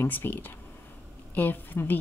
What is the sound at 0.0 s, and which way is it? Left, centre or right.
A woman's voice, left.